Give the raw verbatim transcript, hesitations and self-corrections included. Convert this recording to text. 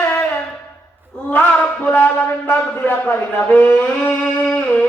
আল্লাহ রাব্বুল আলামিন ডাক দিয়া কয়, নবী।